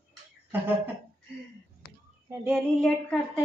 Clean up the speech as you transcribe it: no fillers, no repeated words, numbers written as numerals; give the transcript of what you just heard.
Daily late करते।